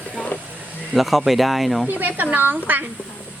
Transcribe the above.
แล้วเข้าไปได้เนาะ พี่เว็บกับน้องไป